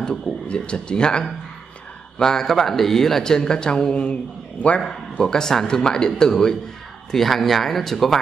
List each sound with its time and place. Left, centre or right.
0.5 s a man's voice: left; by 3.3 s centre
3.3 s a man's voice: centre
5.1 s a man's voice: centre
7.1 s speech: centre